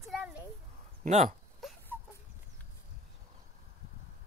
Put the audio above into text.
Não.